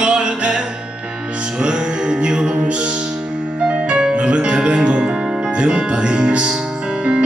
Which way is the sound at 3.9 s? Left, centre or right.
Right.